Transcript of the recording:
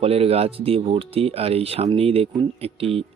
ফলের গাছ দিয়ে ভর্তি। আর এই সামনেই দেখুন একটি।